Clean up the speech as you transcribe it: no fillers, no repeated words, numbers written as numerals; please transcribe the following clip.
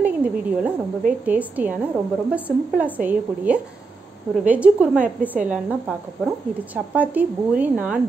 இன்றைக்கி இந்த வீடியோவில் ரொம்பவே டேஸ்டியான ரொம்ப ரொம்ப சிம்பிளாக செய்யக்கூடிய ஒரு வெஜ்ஜு குருமா எப்படி செய்யலான்னு தான் பார்க்க போகிறோம். இது சப்பாத்தி, பூரி, நான்,